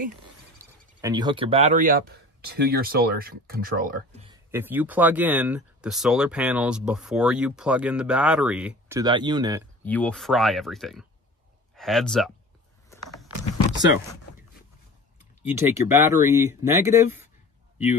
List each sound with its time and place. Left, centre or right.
1.0 s speech: centre
4.3 s speech: centre
9.8 s speech: centre
12.9 s a sound: centre
15.4 s speech: centre